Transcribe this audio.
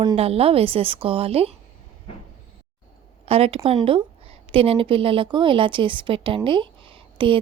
బొండాల్లా వేసేసుకోవాలి. అరటిపండు తినని పిల్లలకు ఇలా చేసి పెట్టండి. తీయ.